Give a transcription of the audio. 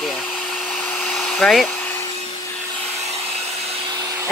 Right?